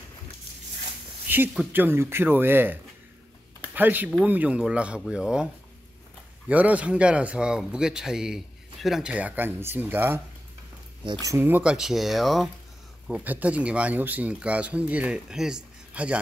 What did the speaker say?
19.6kg에 85mm 정도 올라가고요. 여러 상자라서 무게 차이, 수량 차이 약간 있습니다. 예, 중먹갈치예요. 그리고 배 터진 게 많이 없으니까 손질을 하지.